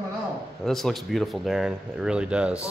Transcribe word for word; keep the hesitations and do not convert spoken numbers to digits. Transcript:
This looks beautiful, Darren. It really does.